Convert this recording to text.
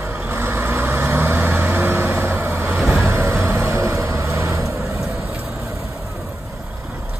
(no speech)